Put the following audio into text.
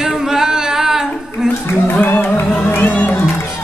My life with your words.